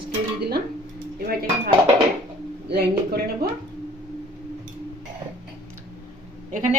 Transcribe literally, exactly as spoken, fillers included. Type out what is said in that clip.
দিয়ে দিলাম। এবার এটাকে ভালো করে গ্রাইন্ডিং করে নেব। এখানে।